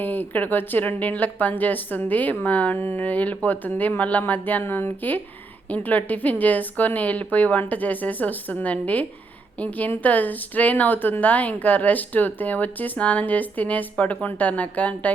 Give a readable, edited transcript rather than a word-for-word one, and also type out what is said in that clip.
ఇక్కడికి వచ్చి రెండిండ్లకు పని చేస్తుంది, వెళ్ళిపోతుంది. మళ్ళీ మధ్యాహ్నానికి ఇంట్లో టిఫిన్ చేసుకొని వెళ్ళిపోయి వంట చేసేసి వస్తుందండి. ఇంక ఇంత స్ట్రెయిన్ అవుతుందా, ఇంకా రెస్ట్ వచ్చి స్నానం చేసి తినేసి పడుకుంటానక్క.